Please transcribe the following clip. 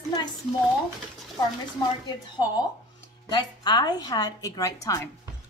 My small farmers market haul. Guys, I had a great time.